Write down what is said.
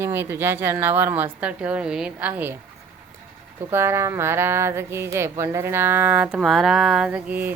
मी तुझ्या चरणावर मस्तक ठेवून विनीत आहे. तुकाराम महाराज की जय. पंढरीनाथ महाराज की.